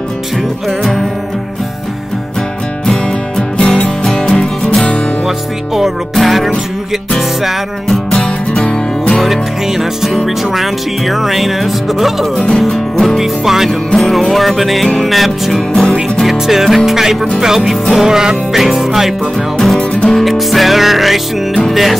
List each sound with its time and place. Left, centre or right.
2.9 s music: centre
6.1 s music: centre
9.2 s music: centre
13.2 s music: centre
13.9 s music: centre
16.3 s music: centre
19.8 s music: left
20.2 s music: centre